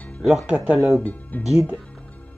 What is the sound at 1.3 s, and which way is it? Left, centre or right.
Speech, left.